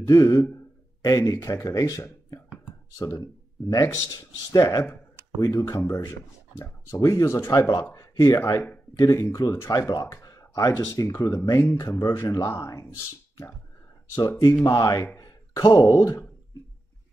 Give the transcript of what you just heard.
Do any calculation. So the next step, we do conversion. Yeah. So we use a try block. Here, I didn't include the try block. I just include the main conversion lines. Yeah. So in my code,